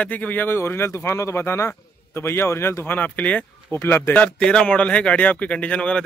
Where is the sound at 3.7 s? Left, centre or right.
Left.